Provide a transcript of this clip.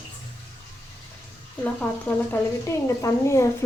நல்லா பாத்திரம்லாம் கழுவிட்டு இங்கே தண்ணியை.